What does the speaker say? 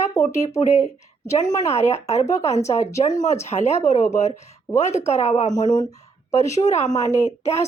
पोटी पुढे जन्मणाऱ्या अर्भकांचा जन्म झाल्याबरोबर वध करावा म्हणून परशुरामाने त्या.